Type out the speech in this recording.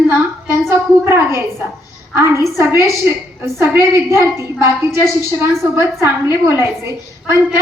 त्यांचा खूप राग यायचा आणि सगळे विद्यार्थी बाकीच्या शिक्षकांसोबत चांगले बोलायचे, पण त्या.